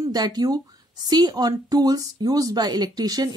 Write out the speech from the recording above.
That you see on tools used by electrician.